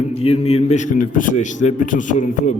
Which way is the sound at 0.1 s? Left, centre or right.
Left.